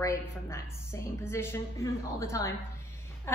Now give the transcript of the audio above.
Break from that same position all the time.